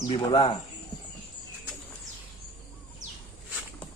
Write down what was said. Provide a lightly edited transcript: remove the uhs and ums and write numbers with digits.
บีโบล่า